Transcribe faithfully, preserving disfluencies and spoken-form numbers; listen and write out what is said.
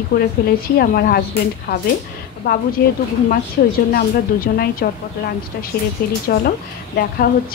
করে ফেলেছি, আমার হাজব্যান্ড খাবে। বাবু যেহেতু ঘুমাচ্ছে ওই জন্য আমরা দুজনাই চটপট লাঞ্চটা সেরে ফেলি। চলো দেখা হচ্ছে।